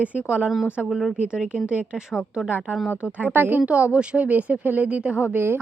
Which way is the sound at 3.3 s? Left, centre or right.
Right.